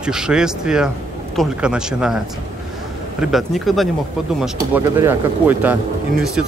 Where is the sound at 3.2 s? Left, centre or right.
Centre.